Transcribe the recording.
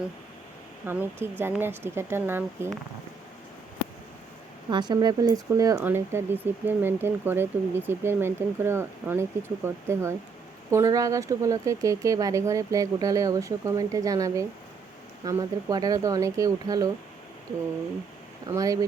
আমি ঠিক জানি না স্টিকারটার নাম কি। আসাম রাইফেল স্কুলে অনেকটা ডিসিপ্লিন মেনটেন করে, তো ডিসিপ্লিন মেনটেন করে অনেক কিছু করতে হয়। 15 আগস্ট উপলক্ষে কে কে বাড়ি ঘরে ফ্ল্যাগ উঠালে অবশ্যই কমেন্টে জানাবে। আমাদের কোয়ার্টারে তো অনেকে উঠালো। তো আমার এই।